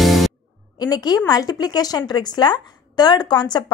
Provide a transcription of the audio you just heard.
இன்னைக்கு multiplication ட்ரிக்ஸில் third concept.